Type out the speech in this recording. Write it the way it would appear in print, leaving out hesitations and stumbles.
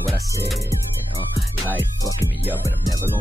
What I said, life fucking me up, but I'm never gonna.